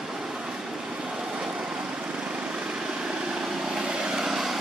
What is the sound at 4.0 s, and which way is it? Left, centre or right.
Vehicle, centre.